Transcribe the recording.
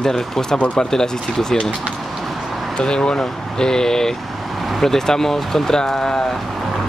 De respuesta por parte de las instituciones. Entonces, bueno, protestamos contra